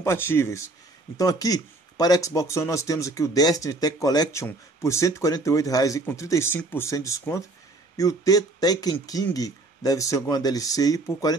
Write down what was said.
Compatíveis. Então aqui, para Xbox One, nós temos aqui o Destiny Tech Collection por R$ 148 e com 35% de desconto. E o The Taken King, deve ser alguma DLC aí, por